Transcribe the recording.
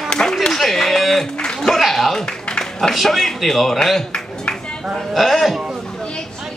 Ma che sei? Corel? Al savete l'ora? Eh?